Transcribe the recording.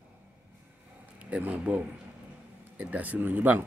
Ẹ máa gbọ́ o, ẹ dà sínú yín báwọn.